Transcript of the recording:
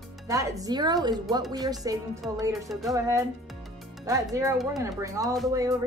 That 0 is what we are saving till later, so go ahead. That 0 we're gonna bring all the way over